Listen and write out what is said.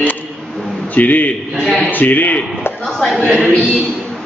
几例？几例？讲到帅哥。